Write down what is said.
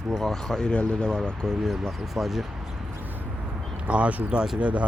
Bu arka ileride de var bak, görünüyor bak ufacık. Aha şuradakiler daha.